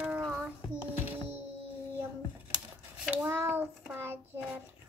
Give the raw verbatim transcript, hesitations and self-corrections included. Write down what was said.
Wal fajr.